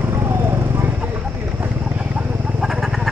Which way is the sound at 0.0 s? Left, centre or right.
Right.